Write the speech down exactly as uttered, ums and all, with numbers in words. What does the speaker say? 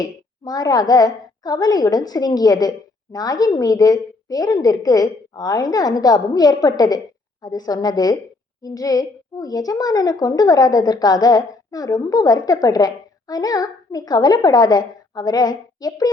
மாறாக கவலையுடன் சினுங்கியது. நாயின் மீது பேருந்திற்கு ஆழ்ந்த அனுதாபம் ஏற்பட்டது. அது சொன்னது, இன்று உன் எஜமானனை கொண்டு வராததற்காக நான் ரொம்ப வருத்தப்படுறேன். ஆனால் நீ கவலைப்படாத, அவரை எப்படி.